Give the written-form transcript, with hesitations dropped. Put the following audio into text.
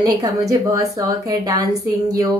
का मुझे बहुत शौक है, डांसिंग, योग।